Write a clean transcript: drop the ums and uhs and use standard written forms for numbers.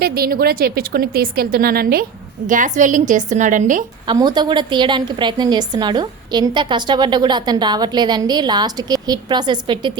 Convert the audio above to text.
దీన్ని కూడా చేపించుకుని తీసుకెళ్తున్నానండి. Gas welding చేస్తున్నాడండి. ఆ మూత కూడా తీయడానికి ప్రయత్నం చేస్తున్నాడు. ఎంత కష్టపడ్డా కూడా అతను రావట్లేదండి. లాస్ట్కి హీట్ ప్రాసెస్ పెట్టి.